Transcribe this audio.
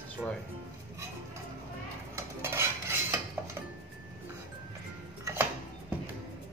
Sesuai.